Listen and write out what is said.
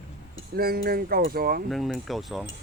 1192 1192